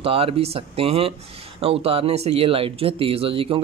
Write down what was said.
उतार भी सकते हैं। उतारने से ये लाइट जो है तेज़ हो जाएगी, क्योंकि।